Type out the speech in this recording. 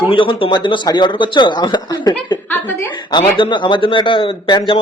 তুমি যখন তোমার জন্য শাড়ি অর্ডার করছো, হাতটা দে। আমার জন্য একটা প্যান্ট জামা।